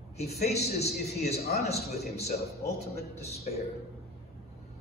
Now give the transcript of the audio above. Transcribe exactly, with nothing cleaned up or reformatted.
He faces, if he is honest with himself, ultimate despair.